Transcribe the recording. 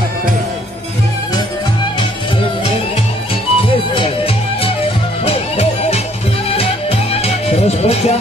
Tres puncha.